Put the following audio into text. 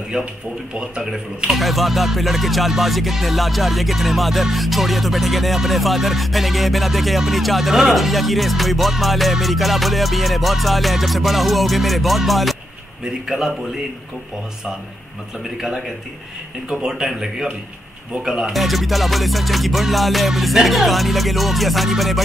दिया, वो भी बहुत तगड़े फ्लो। वारदात पे लड़के चालबाज, ये कितने लाचार, ये कितने मादर, छोड़िए तो बैठेंगे नहीं अपने फादर, फैलेंगे बिना देखे अपनी चादर। दुनिया की रेस में बहुत माल है, मेरी कला बोले अभी इन्हें बहुत साल है, जब से बड़ा हुआ हो गए मेरे बहुत बाल। मेरी कला बोले इनको बहुत साल है, मतलब मेरी कला कहती है इनको बहुत टाइम लगेगा अभी वो कला। जब भी तला बोले सच है कि बन लाल है, मुझे जिंदगी कहानी लगे लोगों की आसानी बने।